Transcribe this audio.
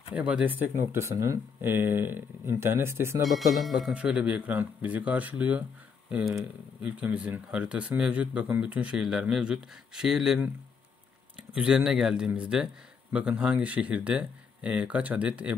EBA destek noktasının internet sitesine bakalım. Bakın şöyle bir ekran bizi karşılıyor. Ülkemizin haritası mevcut. Bakın bütün şehirler mevcut. Şehirlerin üzerine geldiğimizde bakın hangi şehirde kaç adet